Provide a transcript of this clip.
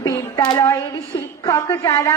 বিদ্যালয়ের শিক্ষক যারা।